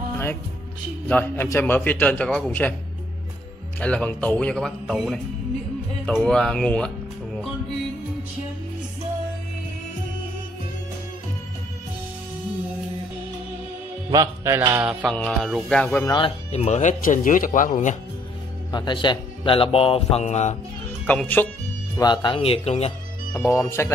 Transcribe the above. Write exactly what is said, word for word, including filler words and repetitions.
Đấy. Rồi em sẽ mở phía trên cho các bác cùng xem. Đây là phần tụ nha các bác, tụ này, tụ uh, nguồn á, tụ nguồn. Vâng, đây là phần ruột gan của em nó đây. Em mở hết trên dưới cho các bác luôn nha. Và thấy xem, đây là bo phần công suất và tản nhiệt luôn nha. Bo âm sát.